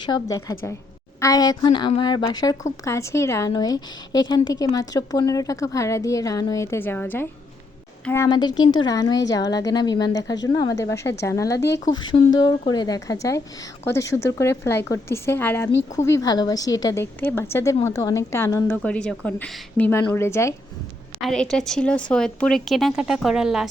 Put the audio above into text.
সব দেখা যায়। আর এখন আমার বাসার খুব কাছেই রানওয়ে, এখান থেকে মাত্র 15 টাকা ভাড়া দিয়ে রানওয়েতে যাওয়া যায়। আর আমাদের কিন্তু রানওয়ে যাওয়া লাগে না বিমান দেখার জন্য, আমাদের বাসার জানালা দিয়ে খুব সুন্দর করে দেখা যায় কত সুন্দর করে ফ্লাই করতেছে। আর আমি খুবই ভালোবাসি এটা দেখতে, বাচ্চাদের মতো অনেকটা আনন্দ করি যখন বিমান উড়ে যায়। আর এটা ছিল সৈয়দপুরে কেনাকাটা করার লাস্ট।